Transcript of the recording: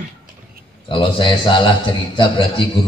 Kalau saya salah cerita berarti guru.